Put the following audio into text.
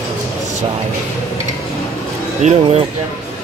Solid. How you doing, Will?